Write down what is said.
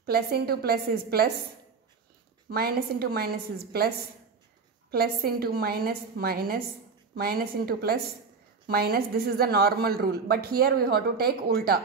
Plus into plus is plus, minus into minus is plus, plus into minus minus, minus into plus minus. This is the normal rule, but here we have to take ulta.